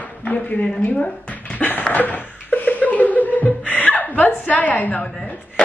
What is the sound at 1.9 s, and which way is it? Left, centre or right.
Chuckle, left.